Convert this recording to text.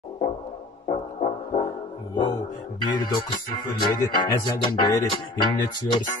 Wow, 1907 ezelden beri inletiyoruz.